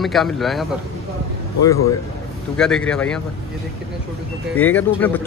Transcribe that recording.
में क्या मिल रहा है यहाँ पर? ओए होए, तू क्या देख रहा है भाई यहाँ पर? ये देख कितने छोटे छोटे। ये क्या तू अपने बच्चों।